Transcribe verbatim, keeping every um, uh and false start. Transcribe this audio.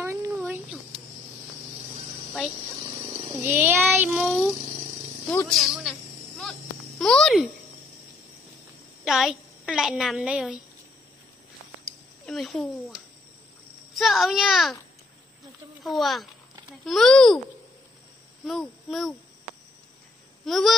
Người vậy gì ai mu mu Moon. Trời, nó lại nằm đây rồi. Em mới hùa. Sợ nha. Hùa. Mu. Mu mu. Mu.